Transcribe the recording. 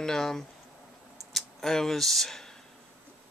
I was